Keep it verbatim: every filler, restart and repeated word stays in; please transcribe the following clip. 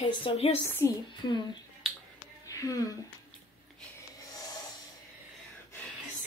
Okay, so here's C. Hmm. Hmm.